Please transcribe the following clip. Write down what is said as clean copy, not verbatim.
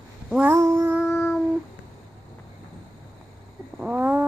Well,